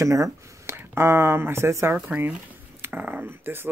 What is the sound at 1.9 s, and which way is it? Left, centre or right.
Speech, right.